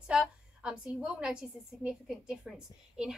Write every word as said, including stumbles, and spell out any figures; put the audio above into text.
Um, so you will notice a significant difference in